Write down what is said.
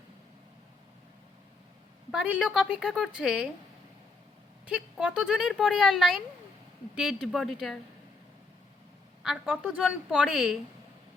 বাড়ির লোক অপেক্ষা করছে ঠিক কতজনের পরে আর লাইন ডেড বডিটার, আর কতজন পরে।